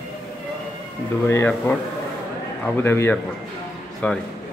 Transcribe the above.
Dubai airport, Abu Dhabi airport, sorry.